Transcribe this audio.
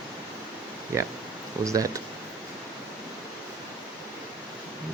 Yeah, who's that?